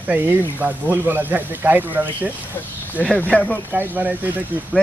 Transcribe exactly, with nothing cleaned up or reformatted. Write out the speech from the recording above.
একটা এইম বা গোল বলা যায় যে কাইট উড়াবে সে, সে ব্যাপক কাইট বানাইছে। এটা কি?